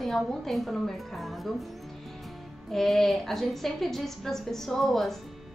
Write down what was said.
Tem algum tempo no mercado. A gente sempre diz para as pessoas